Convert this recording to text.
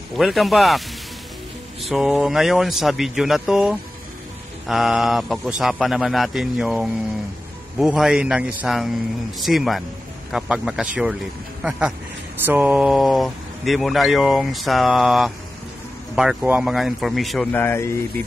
Welcome back! So ngayon sa video na to, pag-usapan naman natin yung buhay ng isang seaman kapag maka-shore leave. So di muna yung sa barko ang mga information na ibibigay.